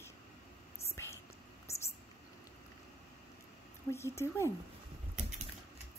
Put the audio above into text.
Spade. Psst, psst. What you doing?